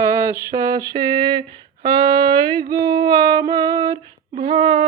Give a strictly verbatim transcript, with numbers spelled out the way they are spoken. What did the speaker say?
আশ্বাসে হায় গো আমার।